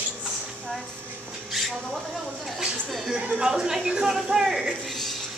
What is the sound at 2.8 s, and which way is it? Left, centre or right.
Speech, centre.